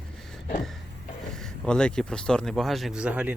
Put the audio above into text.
Великий просторний багажник, взагалі.